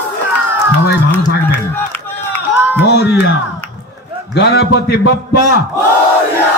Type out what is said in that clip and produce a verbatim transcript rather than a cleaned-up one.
সবাই ভালো থাকবেন। মরিয়া, গণপতি বাপ্পা।